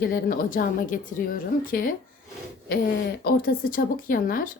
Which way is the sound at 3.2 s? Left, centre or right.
Left.